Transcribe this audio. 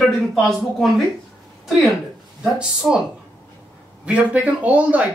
In passbook only 300. That's all. We have taken all the